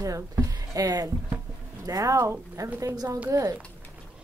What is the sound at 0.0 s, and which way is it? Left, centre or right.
A woman's voice, right.